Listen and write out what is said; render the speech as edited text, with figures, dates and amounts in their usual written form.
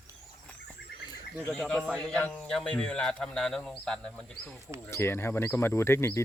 นี่ก็จะเอาไปใส่เหมือนกัน ยังไม่มีเวลาทำนานนะต้องตัดนะมันจะขึ้นพุ่งเร็ว โอเคนะครับวันนี้ก็มาดูเทคนิค